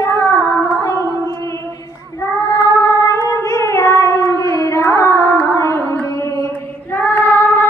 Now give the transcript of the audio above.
राम आएंगे, राम आएंगे, आएंगे राम आएंगे, राम।